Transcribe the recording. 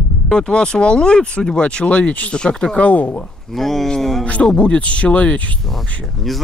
Вот вас волнует судьба человечества как такового? Ну, что будет с человечеством вообще? Не знаю.